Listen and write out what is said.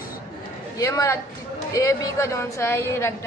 ये हमारा A B का जो सा है ये।